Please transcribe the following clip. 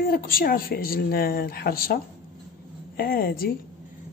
راه كلشي عارف يعجن الحرشه عادي.